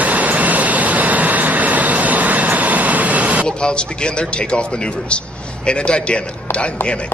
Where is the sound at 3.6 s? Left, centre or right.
Left.